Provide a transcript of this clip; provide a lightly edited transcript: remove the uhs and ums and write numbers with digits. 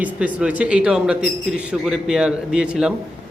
Space রয়েছে, এইটাও আমরা 3300 করে পেয়ার দিয়েছিলাম।